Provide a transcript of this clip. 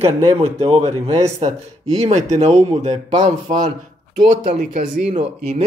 Nemojte overinvestat i imajte na umu da je Pump Fun totalni kazino i ne.